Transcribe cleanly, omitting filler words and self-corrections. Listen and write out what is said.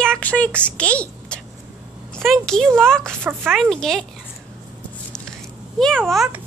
Actually escaped. Thank you, Locke, for finding it. Yeah, Locke.